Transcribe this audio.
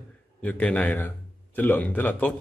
Như cây này là chất lượng rất là tốt.